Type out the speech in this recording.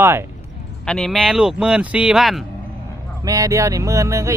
อันนี้แม่ลูก14,000แม่เดียวนี่10,000ก็